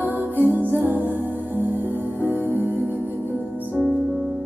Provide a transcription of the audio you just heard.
His eyes.